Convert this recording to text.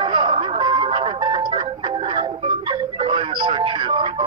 Oh, you're so cute.